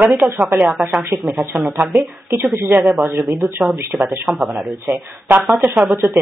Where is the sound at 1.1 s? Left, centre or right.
Centre.